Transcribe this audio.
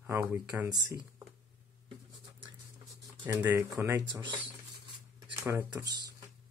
How we can see. And the connectors, these connectors.